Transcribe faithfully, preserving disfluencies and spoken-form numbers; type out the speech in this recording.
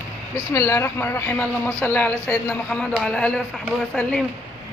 بسم الله الرحمن الرحيم، اللهم صل على سيدنا محمد وعلى اله وصحبه وسلم.